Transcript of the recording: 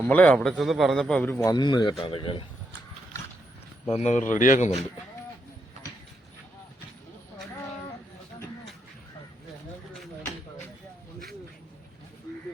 നമ്മളെ അവിടെ ചെന്ന് പറഞ്ഞപ്പോൾ അവർ വന്ന് കേട്ടോ. അതൊക്കെ വന്നവർ റെഡിയാക്കുന്നുണ്ട്.